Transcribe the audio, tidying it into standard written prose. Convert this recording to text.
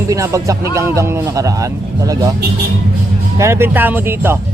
Binabagsak ni Ganggang noong nakaraan. Talaga. Kaya binta mo dito?